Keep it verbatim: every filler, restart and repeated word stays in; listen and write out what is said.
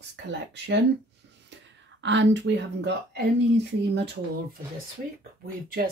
Collection. And we haven't got any theme at all for this week. We've just